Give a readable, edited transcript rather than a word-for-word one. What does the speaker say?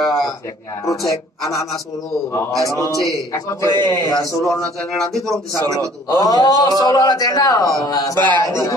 Proyeknya. Project Anak-anak Solo, Oh. SOC. SOC. Ya, Solo Anak Channel nanti tolong di-subscribe itu. Oh, Solo Channel. Mbak, ini.